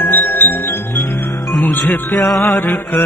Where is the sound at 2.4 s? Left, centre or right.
Left.